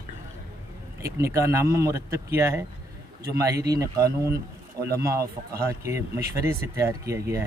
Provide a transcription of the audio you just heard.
एक निकाहनामा मुरत्तब किया है जो माहिरीन कानून, उलमा और फ़ुक़हा के मशवरे से तैयार किया गया है।